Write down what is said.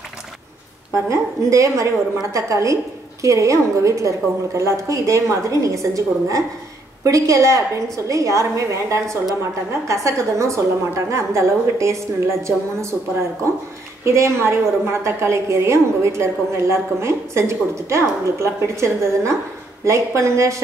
பாருங்கள், இதே மாதிரி ஒரு மணத்தக்காளி கீரையை உங்கள் வீட்டில் இருக்கவங்களுக்கு எல்லாத்துக்கும் இதே மாதிரி நீங்கள் செஞ்சு கொடுங்க. பிடிக்கலை அப்படின்னு சொல்லி யாருமே வேண்டான்னு சொல்ல மாட்டாங்க, கசக்குதுன்னு சொல்ல மாட்டாங்க. அந்த அளவுக்கு டேஸ்ட் நல்லா ஜம்முன்னு சூப்பராக இருக்கும். இதே மாதிரி ஒரு மணத்தக்காளி கீரையை உங்கள் வீட்டில் இருக்கவங்க எல்லாருக்குமே செஞ்சு கொடுத்துட்டு அவங்களுக்கெல்லாம் பிடிச்சிருந்ததுன்னா லைக் பண்ணுங்கள்.